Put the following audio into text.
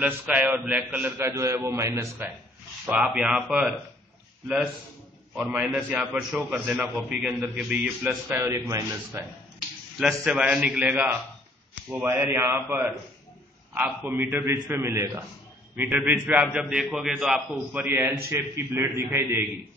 Plus का है और ब्लैक कलर का जो है वो माइनस का है। तो आप यहाँ पर प्लस और माइनस यहाँ पर शो कर देना कॉपी के अंदर कि भाई ये प्लस का है और एक माइनस का है। प्लस से वायर निकलेगा, वो वायर यहाँ पर आपको मीटर ब्रिज पे मिलेगा। मीटर ब्रिज पे आप जब देखोगे तो आपको ऊपर ये एल शेप की ब्लेड दिखाई देगी।